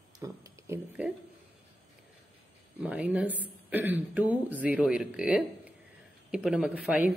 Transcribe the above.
Okay, இதுக்கு -2 0 இருக்கு. இப்போ நமக்கு 5.